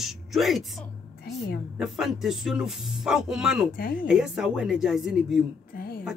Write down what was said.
Straight. Na fa ntasuo no fa homa no. Ɛyɛ saa wo energize ne bi mu.